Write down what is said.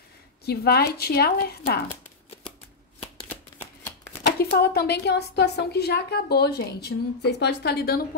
Que vai te alertar. Aqui fala também que é uma situação que já acabou, gente. Vocês podem estar lidando com